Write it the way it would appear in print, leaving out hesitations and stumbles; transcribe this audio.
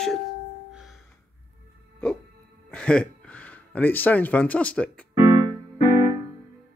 Oh, and it sounds fantastic.